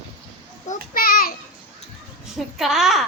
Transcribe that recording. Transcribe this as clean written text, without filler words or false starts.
का?